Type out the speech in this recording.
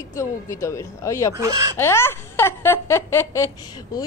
Qué boquita, a ver. Ay, apura. Uy.